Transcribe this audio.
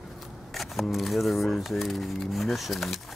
And the other is a mission.